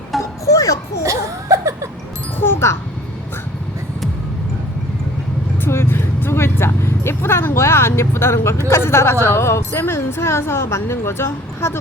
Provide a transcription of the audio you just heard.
코예요, 코. 코가. 두 글자. 예쁘다는 거야, 안 예쁘다는 거야? 끝까지 달아줘. 쌤은 은사여서 맞는 거죠? 하도.